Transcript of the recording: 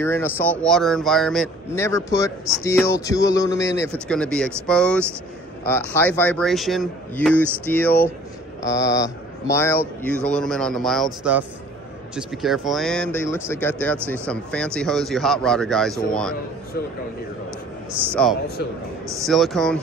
You're in a saltwater environment, never put steel to aluminum if it's going to be exposed. High vibration, use steel. Mild, use aluminum on the mild stuff. Just be careful. And they looks like got that some fancy hose your hot rodder guys will want. Silicone heater hose. Oh, all silicone. Silicone.